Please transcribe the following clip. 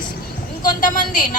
ఇంకొంతమంది.